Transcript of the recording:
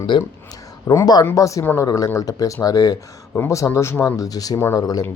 வந்து ரொம்ப அன்பாக சீமான் அவர்கள் எங்கள்கிட்ட பேசினார். ரொம்ப சந்தோஷமாக இருந்துச்சு சீமான் அவர்கள்.